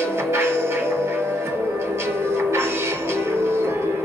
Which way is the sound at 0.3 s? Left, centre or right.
Right.